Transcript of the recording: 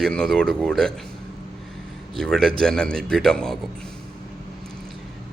കഴിയുന്നതോടുകൂടെ ഇവിടെ ജനനിബിഡമാകും.